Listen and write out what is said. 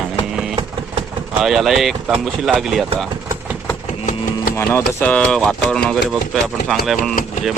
आणि याला एक तांबूशी लागली आता. म्हणावं तसं वातावरण वगैरे बघतोय आपण चांगलं आहे, पण जे.